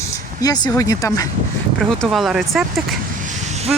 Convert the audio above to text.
Я сьогодні там приготувала рецептик.